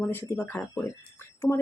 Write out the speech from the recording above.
তোমাদের সাথে বা খারাপ করে। তোমাদের।